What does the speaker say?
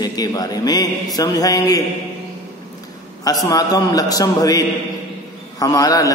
के बारे में समझाएंगे। अस्माकं लक्ष्यं भवेत्, हमारा।